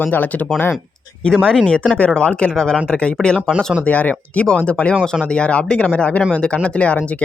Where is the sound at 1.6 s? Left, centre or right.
Left.